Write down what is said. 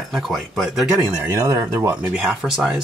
Not quite, but they're getting there. You know, they're what, maybe half her size?